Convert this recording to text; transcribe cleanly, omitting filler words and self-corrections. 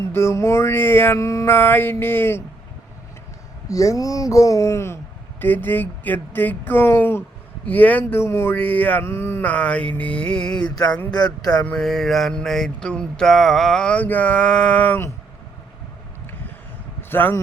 மொழி அன்னாய் நீ எங்கும் திதிக்கும் ஏந்து மொழி அன்னாய் நீ சங்கத்தமிழ் அனைத்தும் தாயாம்.